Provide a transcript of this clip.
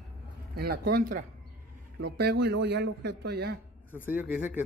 En la contra. Lo pego y luego ya lo fleto allá. Es el sello que dice que